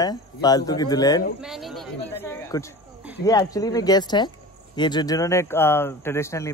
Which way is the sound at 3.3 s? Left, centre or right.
Centre.